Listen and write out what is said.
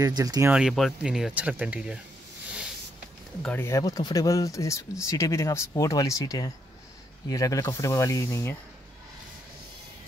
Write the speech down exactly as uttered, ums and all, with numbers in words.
जलती हैं और ये बहुत यानी अच्छा लगता है इंटीरियर। गाड़ी है बहुत कंफर्टेबल। सीटें भी देखें आप, स्पोर्ट वाली सीटें हैं, ये रेगुलर कंफर्टेबल वाली नहीं है।